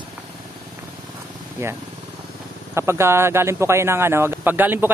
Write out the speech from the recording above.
Yan. Kapag galing po kayo ng ano, pag galing po